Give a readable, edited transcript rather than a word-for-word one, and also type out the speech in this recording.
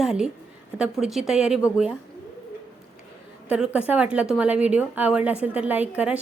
झाली. आता पुढची तयारी बघूया. तर कसा वाटला तुम्हाला व्हिडिओ? आवडला असेल तर लाईक करा.